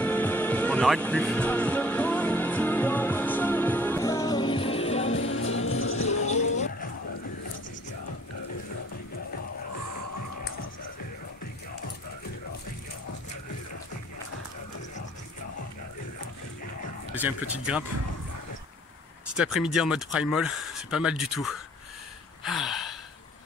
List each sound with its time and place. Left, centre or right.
0.0 s music: centre
5.1 s music: left
17.2 s speech: centre
19.3 s speech: centre
22.4 s gasp: centre